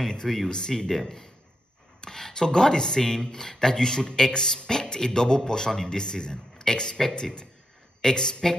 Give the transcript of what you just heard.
23, you see there. So God is saying that you should expect a double portion in this season. Expect it. Expect.